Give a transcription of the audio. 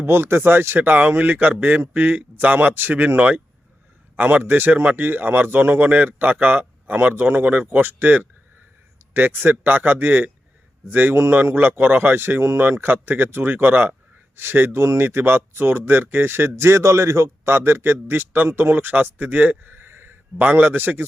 বলতে চাই সেটা আওয়ামী লীগ আর বিএনপি জামাত শিবির নয়। আমার দেশের মাটি, আমার জনগণের টাকা, আমার জনগণের কষ্টের ট্যাক্সের টাকা দিয়ে যেই উন্নয়নগুলো করা হয়, সেই উন্নয়ন খাত থেকে চুরি করা সেই দুর্নীতিবাজ চোরদেরকে, সে যে দলেরই হোক, তাদেরকে দৃষ্টান্তমূলক শাস্তি দিয়ে বাংলাদেশে কিছু।